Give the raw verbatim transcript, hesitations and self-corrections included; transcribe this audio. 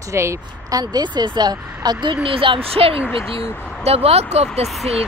Today. And this is a, a good news I'm sharing with you, the work of the seed.